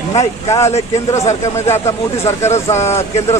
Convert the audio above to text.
नाही, काय आलं, केंद्र सरकार म्हणजे आता मोदी सरकार, केंद्र.